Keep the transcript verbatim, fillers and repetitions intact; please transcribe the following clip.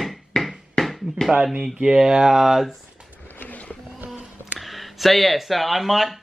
Funny girls. So yeah, so I might.